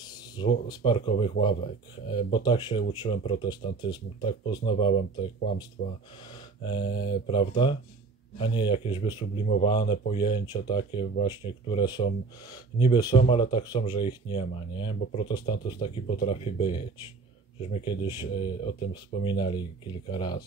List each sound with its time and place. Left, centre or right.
0.0 s a man's voice: centre